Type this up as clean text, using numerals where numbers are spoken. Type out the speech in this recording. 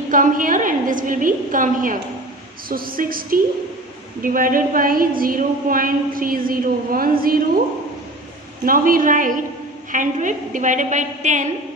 Come here and this will be come here. So 60 divided by 0.3010. Now we write 100 divided by 10.